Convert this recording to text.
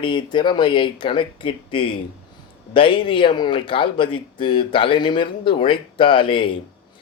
திறமையை கணக்கிட்டு தைரியமாய் கால்பதித்து தலைநிமிர்ந்து உழைத்தாலே.